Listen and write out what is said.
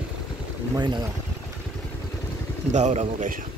Maina dhäwurra muka.